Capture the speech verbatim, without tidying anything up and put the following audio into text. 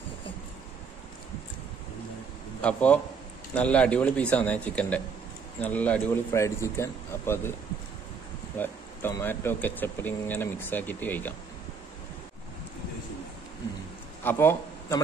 അപ്പോൾ നല്ല അടിപൊളി പീസാണ് ചിക്കന്റെ, നല്ല അടിപൊളി ഫ്രൈഡ് ചിക്കൻ. അപ്പോൾ അത് ടൊമാറ്റോ കെച്ചപ്പിൽ ഇങ്ങനെ മിക്സ് ആക്കിയിട്ട് കഴിക്കാം. അപ്പോൾ നമ്മൾ.